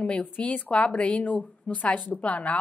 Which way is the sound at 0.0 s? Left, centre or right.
Left.